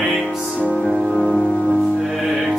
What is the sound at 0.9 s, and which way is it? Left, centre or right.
Music, centre.